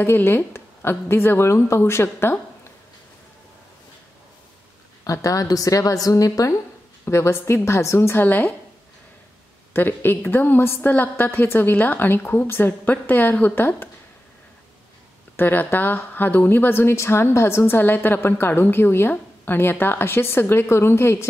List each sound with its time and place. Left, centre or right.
0.0 s speech: left
5.0 s a woman's voice: left
7.1 s speech: left
8.2 s a woman's voice: left
9.8 s a woman's voice: left
15.3 s speech: left